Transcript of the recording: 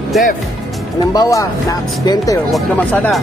Death. Halimbawa, na aksidente, huwag naman sana.